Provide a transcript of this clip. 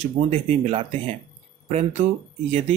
बूंदें भी मिलाते हैं, परंतु यदि।